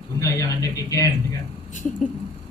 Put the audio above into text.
Guna yang ada KKM cakap.